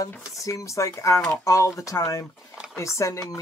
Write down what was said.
Seems like, I don't know, all the time is sending me.